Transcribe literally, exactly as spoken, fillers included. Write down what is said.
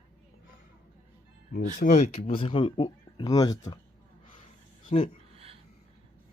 음, 생각이, 기분 생각이, 어, 일어나셨다. 손님.